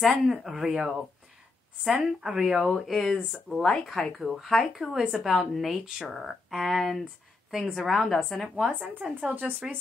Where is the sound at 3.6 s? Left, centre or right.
Centre.